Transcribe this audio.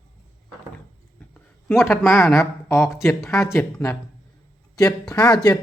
งวดถัดมานะครับ ออก 757 นะครับ 757